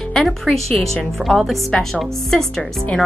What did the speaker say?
and appreciation for all the special sisters in our